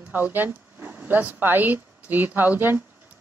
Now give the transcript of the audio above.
1000 plus 5 3000।